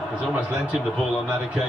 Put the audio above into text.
He's almost lent him the ball on that occasion.